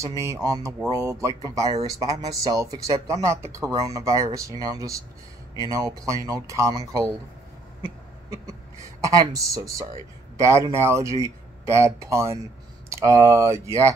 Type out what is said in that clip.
Me on the world like a virus by myself, except I'm not the coronavirus, you know, I'm just, you know, a plain old common cold. I'm so sorry. Bad analogy, bad pun. Yeah.